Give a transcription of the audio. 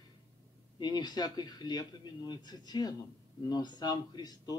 И не всякий хлеб именуется телом, но сам Христос.